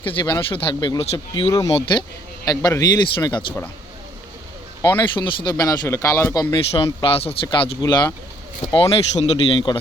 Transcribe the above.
যে বেনারসি থাকবে এগুলো হচ্ছে পিওরের মধ্যে একবার রিয়েল স্টোনে কাজ করা। অনেক সুন্দর সুন্দর বেনারসিগুলো, colour combination plus হচ্ছে কাজগুলা অনেক সুন্দর ডিজাইন করা।